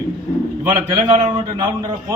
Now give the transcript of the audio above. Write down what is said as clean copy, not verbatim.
ఇవాళ తెలంగాణలో ఉన్నటువంటి 4.5 కోట్ల.